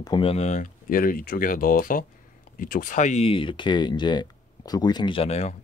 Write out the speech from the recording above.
보면은 얘를 이쪽에서 넣어서 이쪽 사이 이렇게 이제 굴곡이 생기잖아요.